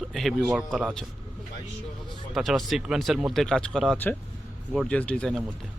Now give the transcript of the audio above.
Heavy work করা আছে। তাছাড়া সিকোয়েন্সের মধ্যে কাজ করা আছে, গর্জিয়াস ডিজাইনের মধ্যে।